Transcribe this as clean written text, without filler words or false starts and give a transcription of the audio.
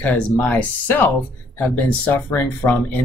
Because myself have been suffering from